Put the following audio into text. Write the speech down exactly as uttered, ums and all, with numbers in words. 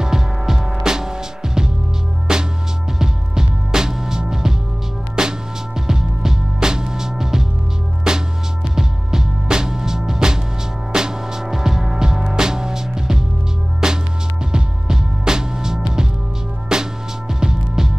(no speech)